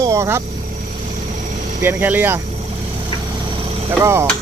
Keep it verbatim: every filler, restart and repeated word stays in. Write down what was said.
ออกครับ เปลี่ยน carrier แล้วก็